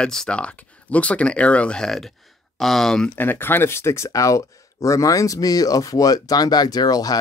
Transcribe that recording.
Headstock. Looks like an arrowhead. And it kind of sticks out. Reminds me of what Dimebag Darrell had